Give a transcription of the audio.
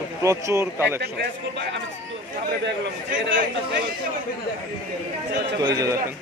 প্রচুর কালেকশন। তো এই যে দেখেন।